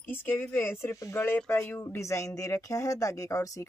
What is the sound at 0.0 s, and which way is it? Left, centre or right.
Speech, left.